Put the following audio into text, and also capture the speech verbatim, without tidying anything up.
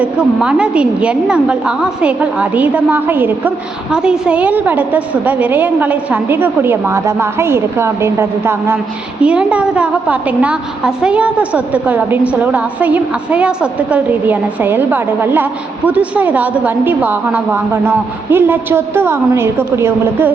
மனதின் எண்ணங்கள், ஆசைகள் அதீதமாக இருக்கும். அதை செயல்படுத்த சுப விரயங்களை சந்திக்கக்கூடிய மாதமாக இருக்கும் அப்படின்றது தாங்க. இரண்டாவதாக பார்த்தீங்கன்னா அசையாத சொத்துக்கள் அப்படின்னு சொல்லக்கூட அசையும் அசையா சொத்துக்கள் ரீதியான செயல்பாடுகளில் புதுசாக ஏதாவது வண்டி வாகனம் வாங்கணும், இல்லை சொத்து வாங்கணும்னு இருக்கக்கூடியவங்களுக்கு.